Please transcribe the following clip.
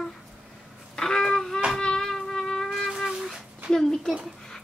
아, 미쳤다.